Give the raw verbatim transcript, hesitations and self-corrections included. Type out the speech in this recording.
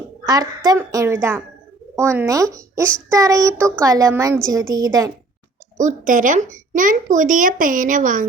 അർത്ഥം എഴുതാം. ഒന്ന്, ഇഷ്തറൈതു ഖലമൻ ജദീദൻ. ഉത്തരം: ഞാൻ പുതിയ പേന വാങ്ങി.